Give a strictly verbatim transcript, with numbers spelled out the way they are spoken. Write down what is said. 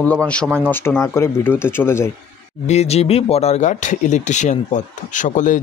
মূল্যবান সময় নষ্ট না করে ভিডিওতে চলে যাই। BGB border guard electrician পদ, সকলে।